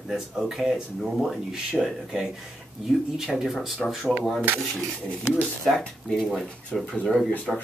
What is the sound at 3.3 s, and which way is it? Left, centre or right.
Speech, centre.